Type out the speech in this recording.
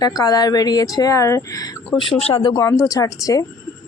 Colour বেরিয়েছে আর খুব সুস্বাদু গন্ধ ছাড়ছে।